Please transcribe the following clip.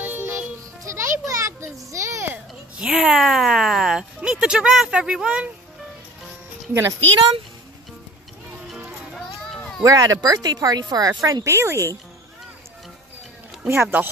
Today we're at the zoo. Yeah. Meet the giraffe, everyone. I'm gonna feed him. We're at a birthday party for our friend Bailey. We have the